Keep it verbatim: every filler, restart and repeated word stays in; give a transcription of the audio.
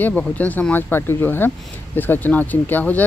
Bahujan Samaj party जो है इसका चुनाव चिन्ह क्या हो जाएगा?